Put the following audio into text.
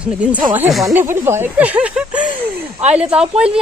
दिन्छ भने भन्ने पनि भयो। अहिले त अब पहिले।